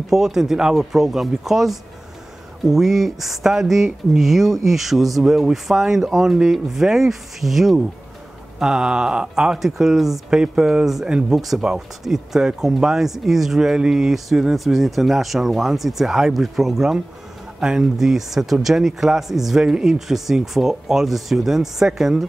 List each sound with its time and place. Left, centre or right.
0.1 s speech: centre
11.3 s speech: centre